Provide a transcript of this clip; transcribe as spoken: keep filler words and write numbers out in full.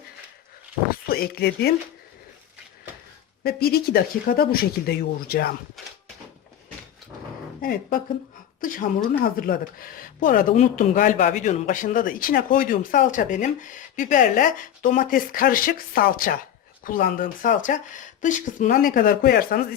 Su ekledim ve bir iki dakikada bu şekilde yoğuracağım. Evet, bakın dış hamurunu hazırladık. Bu arada unuttum galiba videonun başında da içine koyduğum salça benim biberle domates karışık salça. Kullandığım salça. Dış kısmına ne kadar koyarsanız.